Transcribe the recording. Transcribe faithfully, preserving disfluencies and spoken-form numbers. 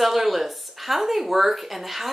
Seller lists, how do they work and how